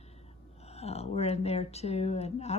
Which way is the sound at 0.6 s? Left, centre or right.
Left.